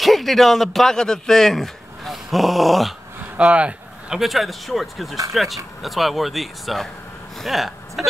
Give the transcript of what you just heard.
Kicked it on the back of the thing. Oh, all right. I'm gonna try the shorts because they're stretchy. That's why I wore these, so yeah.